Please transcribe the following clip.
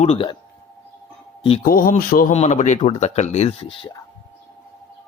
కానీ ఈ కోహం సోహం అనబడేటువంటిది అక్కడ లేదు శిష్య.